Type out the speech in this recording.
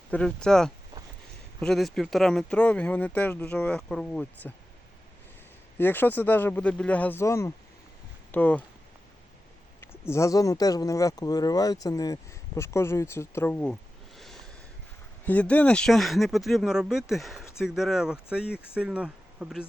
Деревця вже десь 1,5 метрові, вони теж дуже легко рвуться. І якщо це навіть буде біля газону, то з газону теж вони легко вириваються, не пошкоджують траву. Єдине, що не потрібно робити в цих деревах, це їх сильно обрізати.